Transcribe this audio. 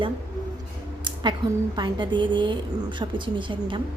এখন পানিটা দিয়ে দিয়ে সব কিছু মিশিয়ে নিলাম।